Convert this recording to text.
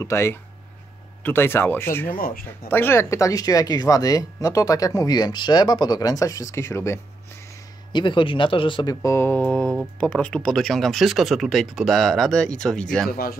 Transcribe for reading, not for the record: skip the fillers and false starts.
tutaj całość. Przednią oś, tak naprawdę. Także jak pytaliście o jakieś wady, no to tak jak mówiłem, trzeba podokręcać wszystkie śruby. I wychodzi na to, że sobie po prostu podociągam wszystko, co tutaj tylko da radę i co widzę. I co ważne.